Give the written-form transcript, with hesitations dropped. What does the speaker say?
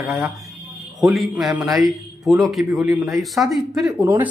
लगाया, होली मनाई, फूलों की भी होली मनाई। साथ ही फिर उन्होंने।